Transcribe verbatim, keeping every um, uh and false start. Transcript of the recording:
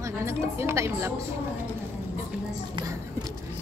Ano, nag yung time lapse.